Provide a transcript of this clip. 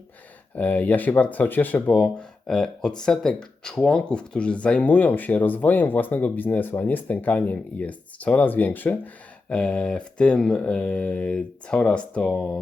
Ja się bardzo cieszę, bo odsetek członków, którzy zajmują się rozwojem własnego biznesu, a nie stękaniem, jest coraz większy. W tym coraz to